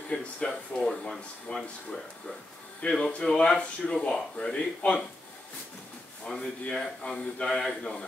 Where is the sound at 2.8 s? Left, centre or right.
Left.